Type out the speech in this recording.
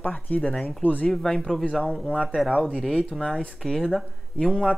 Partida, né? Inclusive vai improvisar um lateral direito na esquerda e um